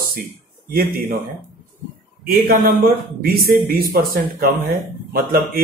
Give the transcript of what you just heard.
सी, ये तीनों हैं। ए का नंबर बी से 20% कम है, मतलब।